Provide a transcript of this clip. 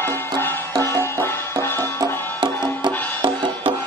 (no speech)